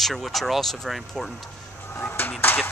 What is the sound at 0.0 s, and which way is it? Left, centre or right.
Speech, centre.